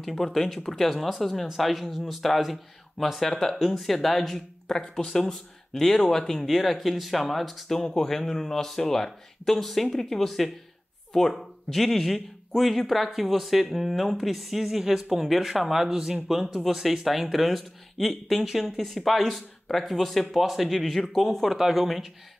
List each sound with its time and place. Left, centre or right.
0.1 s speech: centre
0.8 s speech: centre
1.2 s speech: centre
4.6 s speech: centre
6.5 s speech: centre
7.7 s speech: centre
21.5 s speech: centre